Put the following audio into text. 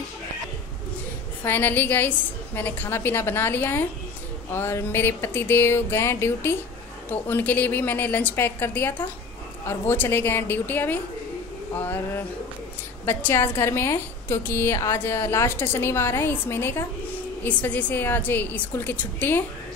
Finally guys मैंने खाना पीना बना लिया है और मेरे पतिदेव गए हैं ड्यूटी, तो उनके लिए भी मैंने लंच पैक कर दिया था और वो चले गए हैं ड्यूटी अभी। और बच्चे आज घर में हैं क्योंकि आज लास्ट शनिवार है इस महीने का, इस वजह से आज स्कूल की छुट्टी है।